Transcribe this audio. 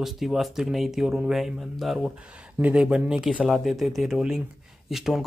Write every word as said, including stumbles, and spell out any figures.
दोस्ती वास्तविक नहीं थी और वह ईमानदार और निर्दयी बनने की सलाह देते थे। Rolling stone.